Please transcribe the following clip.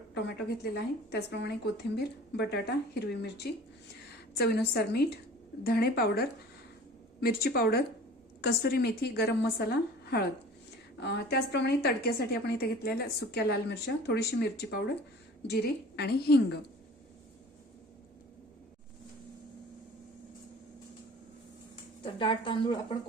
Tomato घेतलेला आहे. त्याचप्रमाणे कोथिंबीर, बटाटा, हिरवी मिरची, चवीनुसार मीठ, धणे पावडर, मिरची पावडर, कस्तुरी मेथी, गरम मसाला, हळद. त्याचप्रमाणे तडक्यासाठी आपण इथे घेतलेल्या सुक्या लाल मिरच्या, थोडीशी मिरची पावडर, जिरे आणि हिंग. तर डाळ तांदूळ आपण